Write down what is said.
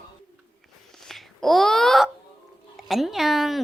오! 안녕.